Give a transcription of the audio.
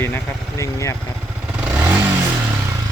นะครับ นิ่งเงียบครับ